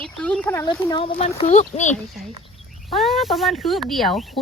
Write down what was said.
ตื้นขนาดเลยพี่น้อง ประมาณคืบนี่ ใส่ ป้า ประมาณคืบเดียว